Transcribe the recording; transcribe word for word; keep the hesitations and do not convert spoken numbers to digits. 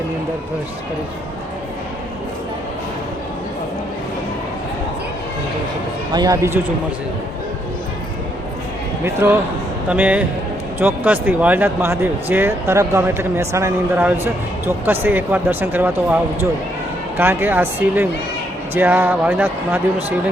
એની અંદર પ્રવેશ કરીશું. અહીંયા બીજું ઝુમ્મર છે. મિત્રો, તમે ચોક્કસથી વાળીનાથ મહાદેવ જે તરફ ગામ એટલે કે મહેસાણાની અંદર આવેલ છે, ચોક્કસથી એકવાર દર્શન કરવા તો આવજો, કારણ કે આ શિવલિંગ જે આ વાળીનાથ મહાદેવનું શિવલિંગ.